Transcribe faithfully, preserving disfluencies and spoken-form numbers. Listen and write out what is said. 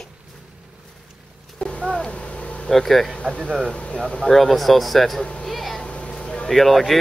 Okay. I do the, you know, the We're almost all set. You got all the gear?